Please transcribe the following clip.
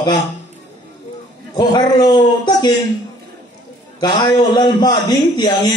A, khawhar lo takin ka aiawh Lal hmaa ding ti angin.